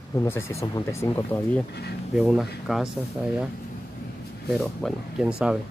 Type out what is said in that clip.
No sé si son Montecinco todavía. Veo unas casas allá, pero bueno, quién sabe.